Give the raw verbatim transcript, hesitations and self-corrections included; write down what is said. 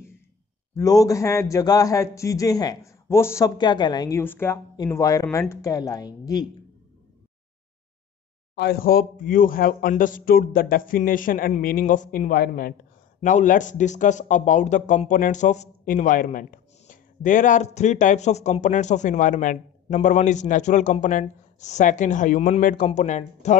लोग हैं, जगह है, चीजें हैं, वो सब क्या कहलाएंगी, उसका environment कहलाएंगी। I hope you have understood the definition and meaning of environment. Now let's discuss about the components of environment. There are three types of components of environment. Number one is natural component, second human made component, third.